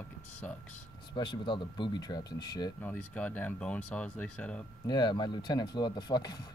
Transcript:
Fucking sucks. Especially with all the booby traps and shit. And all these goddamn bone saws they set up. Yeah, my lieutenant flew out the fucking